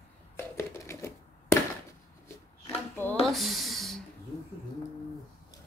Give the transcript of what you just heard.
Tapos,